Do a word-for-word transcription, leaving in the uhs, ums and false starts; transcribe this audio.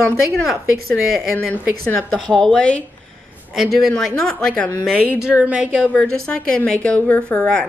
I'm thinking about fixing it and then fixing up the hallway and doing like, not like a major makeover, just like a makeover for right